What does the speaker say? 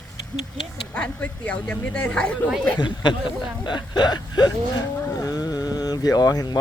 ร้านก๋วยเตี๋ยวยังไม่ได้ถ่ายรูป เมือง เออพี่อ๋อแห่ง